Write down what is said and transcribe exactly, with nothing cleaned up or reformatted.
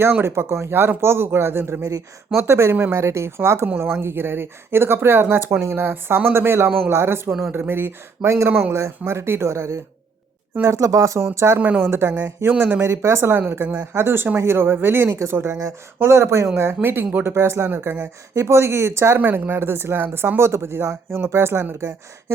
கியாங்குடி பக்கம் யாரும் போகக்கூடாதுன்ற மாரி மொத்த பேருமே மிரட்டி வாக்குமூலம் வாங்கிக்கிறாரு. இதுக்கப்புறம் யாருனாச்சும் போனீங்கன்னா சம்மந்தமே இல்லாமல் உங்களை அரெஸ்ட் பண்ணுன்ற மாரி பயங்கரமாக உங்களை மிரட்டிட்டு வராரு. இந்த இடத்துல பாஸும் சேர்மேனும் வந்துட்டாங்க. இவங்க இந்த மாரி பேசலான்னு இருக்காங்க. அது விஷயமா ஹீரோவை வெளியே நிற்க சொல்கிறாங்க. உள்ளார போய் இவங்க மீட்டிங் போட்டு பேசலான்னு இருக்காங்க. இப்போதைக்கு சேர்மேனுக்கு நடந்துச்சுல அந்த சம்பவத்தை பற்றி தான் இவங்க பேசலான்னு இருக்காங்க.